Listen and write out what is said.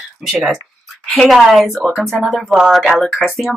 Let me show you guys. Hey guys, welcome to another vlog. I look crusty and